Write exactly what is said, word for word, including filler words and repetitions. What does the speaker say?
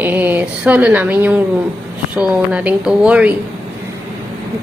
Eh, solo namin yung room. So, nothing to worry.